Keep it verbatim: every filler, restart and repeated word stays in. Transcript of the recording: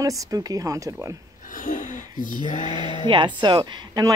A spooky haunted one. Yeah. Yeah, so, and like,